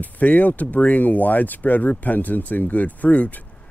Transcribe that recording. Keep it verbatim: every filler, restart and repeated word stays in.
Failed to bring widespread repentance and good fruit.